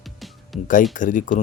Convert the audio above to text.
गाई खरेदी करून.